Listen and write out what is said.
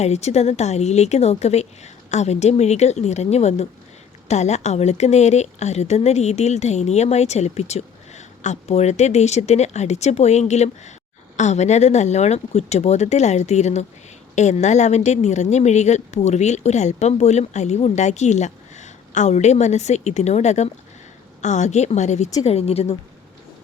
അഴിച്ചു തന്ന താലിയിലേക്ക് നോക്കവേ അവന്റെ മിഴികൾ നിറഞ്ഞു വന്നു. തല അവൾക്ക് നേരെ അരുതെന്ന രീതിയിൽ ദയനീയമായി ചലിപ്പിച്ചു. അപ്പോഴത്തെ ദേഷ്യത്തിന് അടിച്ചു പോയെങ്കിലും അവനത് നല്ലോണം കുറ്റബോധത്തിലാഴ്ത്തിയിരുന്നു. എന്നാൽ അവന്റെ നിറഞ്ഞ മിഴികൾ പൂർവിയിൽ ഒരല്പം പോലും അലിവുണ്ടാക്കിയില്ല. അവളുടെ മനസ്സ് ഇതിനോടകം ആകെ മരവിച്ചു കഴിഞ്ഞിരുന്നു.